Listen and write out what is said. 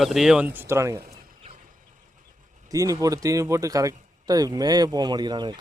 பக்கத்துலேயே வந்து சுற்றுறானுங்க. தீனி போட்டு தீனி போட்டு கரெக்டாக மேய போக மாட்டேங்கிறானுங்க.